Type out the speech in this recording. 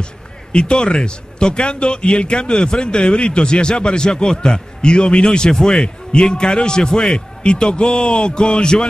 Y Torres tocando y el cambio de frente de Britos. Y allá apareció Acosta y dominó y se fue. Y encaró y se fue. Y tocó con Giovanni.